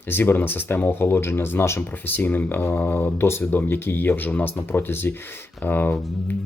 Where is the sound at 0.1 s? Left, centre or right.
Left.